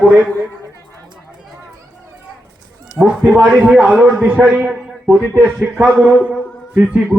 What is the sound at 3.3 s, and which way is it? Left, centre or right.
Speech, centre.